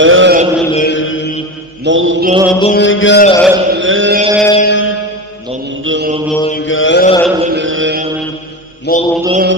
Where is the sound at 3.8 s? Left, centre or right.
Right.